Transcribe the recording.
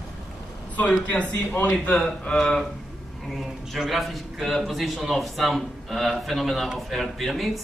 So you can see only the geographic position of some phenomena of earth pyramids.